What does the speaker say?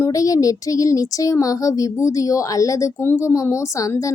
உன்னுடைய நெற்றியில் நிச்சயமாக விபூதியோ அல்லது குங்குமமோ சந்தனமோ.